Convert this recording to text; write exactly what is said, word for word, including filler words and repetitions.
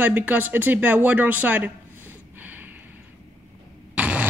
Because it's a bad weather outside.